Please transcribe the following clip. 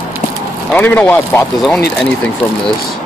I don't even know why I bought this. I don't need anything from this.